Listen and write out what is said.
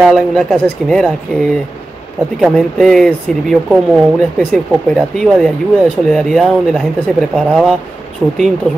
En una casa esquinera que prácticamente sirvió como una especie de cooperativa de ayuda, de solidaridad, donde la gente se preparaba su tinto, su